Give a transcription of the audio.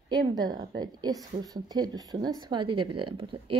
M bərabərdir S vursun T düsturundan istifadə edə bilərəm. Burada.